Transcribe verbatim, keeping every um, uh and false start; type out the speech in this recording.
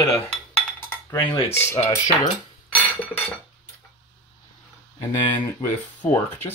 Bit of granulated uh, sugar, and then with a fork, just